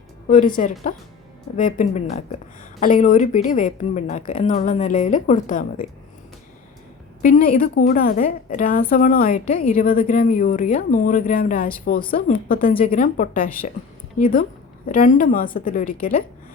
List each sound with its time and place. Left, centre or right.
0.3 s a woman's voice: left
7.2 s a woman's voice: left